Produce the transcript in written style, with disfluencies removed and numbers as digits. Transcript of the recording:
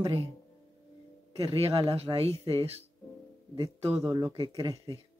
Que riega las raíces de todo lo que crece.